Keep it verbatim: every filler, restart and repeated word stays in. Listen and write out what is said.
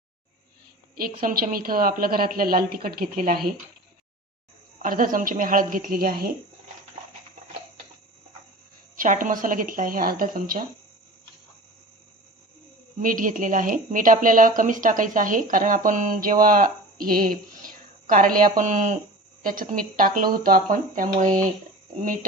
एक चमचा मी इथं आपलं घरातलं लाल तिखट घेतलेलं आहे. अर्धा चमचा मी हळद घेतलेली आहे. चाट मसाला घेतला आहे अर्धा चमचा. मीठ घेतलेलं आहे. मीठ आपल्याला कमीच टाकायचं आहे, कारण आपण जेव्हा हे कारले आपण त्याच्यात मीठ टाकलं होतं आपण, त्यामुळे मीठ.